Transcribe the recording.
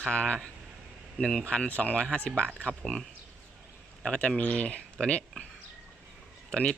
คา 1,250 บาทครับผม แล้วก็จะมีตัวนี้